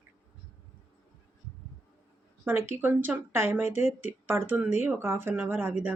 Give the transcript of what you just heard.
మనకి కొంచెం టైం అయితే పడుతుంది, ఒక half an hour ఆ విధంగా.